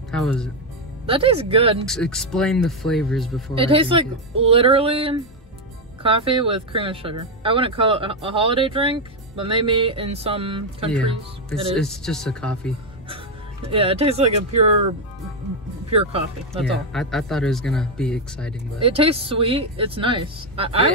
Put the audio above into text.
How is it? That tastes good. Explain the flavors before. It tastes like literally coffee with cream and sugar. I wouldn't call it a holiday drink, but maybe in some countries. Yeah, it's just a coffee. Yeah, it tastes like a pure coffee. That's all. I thought it was gonna be exciting, but it tastes sweet. It's nice. I